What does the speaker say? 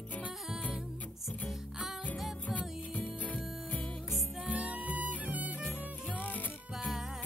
My hands, I'll never use them. Your goodbye.